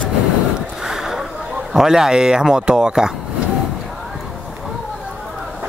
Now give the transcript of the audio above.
Olha aí as motoca.